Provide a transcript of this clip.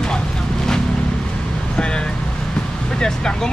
来来来，欲食是人讲。